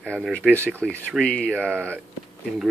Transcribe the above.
And there's basically three ingredients.